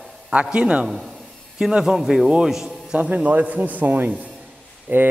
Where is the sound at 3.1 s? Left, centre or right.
Right.